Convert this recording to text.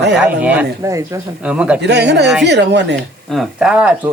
ขายแห ได้ตัว เออ มันก็ สิได้เงิน เอฟซีรางวัลนี่ เออ สาธุ